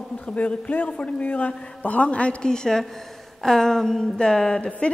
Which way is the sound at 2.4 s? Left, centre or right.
Centre.